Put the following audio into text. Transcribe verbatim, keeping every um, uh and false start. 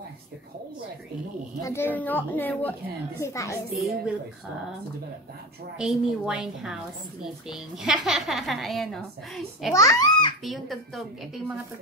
I do not know what who that is. They will come. Amy Winehouse sleeping. Ayan o. Ito, What? Ito yung tugtog. Ito yung mga tugtog.